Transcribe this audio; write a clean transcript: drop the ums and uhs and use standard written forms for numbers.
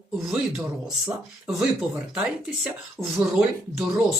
Ви доросла, ви повертаєтеся в роль дорослої.